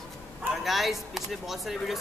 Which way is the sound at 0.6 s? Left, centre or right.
Centre.